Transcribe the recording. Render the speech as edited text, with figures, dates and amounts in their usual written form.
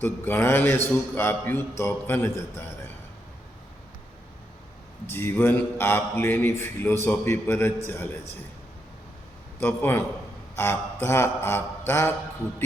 તો ઘણાને સુખ આપ્યું તો પણ જતા રહ્યા. જીવન આપલેની ફિલોસોફી પર જ ચાલે છે, તો પણ આપતા આપતા ખૂટી.